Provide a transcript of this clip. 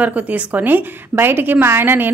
వరకు తీసుకొని బయటికి మా ఆయన నేను.